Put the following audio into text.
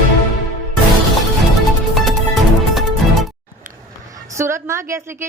સુરતમાં gas leakage.